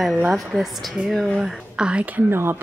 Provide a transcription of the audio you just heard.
I love this too. I cannot